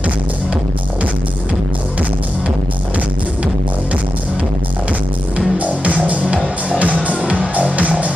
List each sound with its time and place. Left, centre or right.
5.7 s music: right